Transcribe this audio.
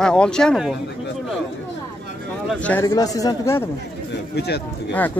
Ha, olchami bu? Shahri sezon tugadimi? Ko'chat tugadi. Ha.